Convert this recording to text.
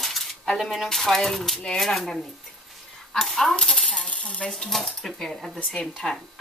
Aluminum foil layered underneath. I also have some vegetables prepared at the same time.